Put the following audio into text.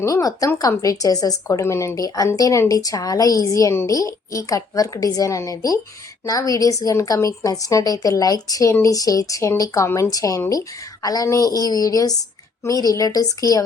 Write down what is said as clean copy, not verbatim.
మొత్తం కంప్లీట్ చేసేసుకోవడమేనండి. అంతేనండి, చాలా ఈజీ అండి ఈ cut work design అనేది. నా వీడియోస్ కనుక మీకు నచ్చినట్టయితే లైక్ చేయండి, షేర్ చేయండి, కామెంట్ చేయండి. అలానే ఈ వీడియోస్ మీ రిలేటివ్స్కి.